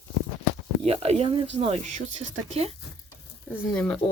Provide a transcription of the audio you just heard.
Я не знаю, що це таке з ними. О,